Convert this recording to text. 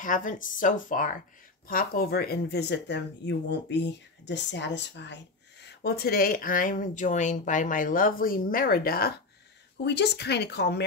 Haven't so far, pop over and visit them. You won't be dissatisfied. Well, today I'm joined by my lovely Merida, who we just kind of call